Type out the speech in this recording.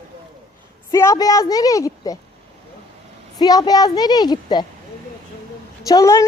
Siyah beyaz nereye gitti? Siyah beyaz nereye gitti? Çalıların.